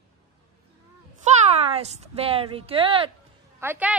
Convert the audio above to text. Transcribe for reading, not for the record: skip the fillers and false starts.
Fast. Very good. Okay.